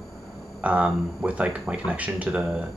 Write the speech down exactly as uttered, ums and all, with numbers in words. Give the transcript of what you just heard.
um, with like my connection to the